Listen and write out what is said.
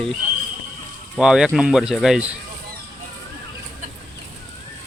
વાવ, એક નંબર છે ગાઈસ.